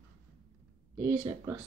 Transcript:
Diesel.